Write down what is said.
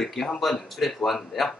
느낌 한번 연출해 보았는데요.